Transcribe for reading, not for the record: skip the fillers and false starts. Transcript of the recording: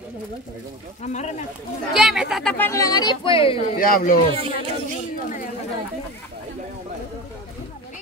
Amárrame. ¿Quién me está tapando la nariz, pues? Diablo.